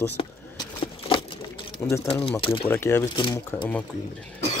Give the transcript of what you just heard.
¿Dónde están los McQueen? Por aquí ya he visto un McQueen, miren.